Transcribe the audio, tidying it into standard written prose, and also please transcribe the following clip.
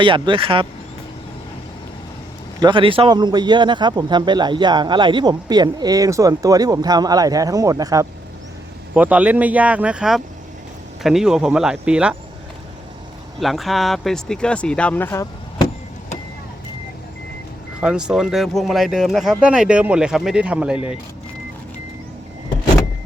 ประหยัดด้วยครับ รถคันนี้ซ่อมบำรุงไปเยอะนะครับ ผมทำไปหลายอย่างอะไรที่ผมเปลี่ยนเองส่วนตัวที่ผมทำอะไหล่แท้ทั้งหมดนะครับ โปรตอนเล่นไม่ยากนะครับ คันนี้อยู่กับผมมาหลายปีละ หลังคาเป็นสติกเกอร์สีดำนะครับ คอนโซลเดิมพวงมาลัยเดิมนะครับ ด้านในเดิมหมดเลยครับ ไม่ได้ทำอะไรเลย